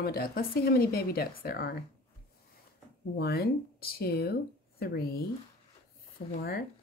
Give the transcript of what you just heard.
Duck. Let's see how many baby ducks there are. 1, 2, 3, 4,